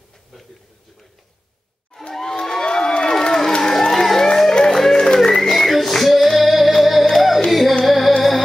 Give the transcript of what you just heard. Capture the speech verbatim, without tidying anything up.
Back in Jamaica. In the shade.